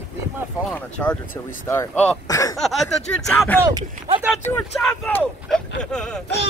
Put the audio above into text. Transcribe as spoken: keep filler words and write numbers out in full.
Leave my phone on the charger till we start. Oh, I thought you were Chapo! I thought you were Chapo! Pull